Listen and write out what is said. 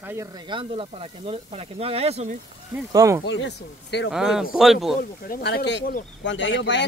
Calle regándola para que no haga eso, mire. ¿Cómo? Polvo. Eso. Cero polvo. Polvo. Polvo. Queremos cero para que polvo. Cuando ellos vayan.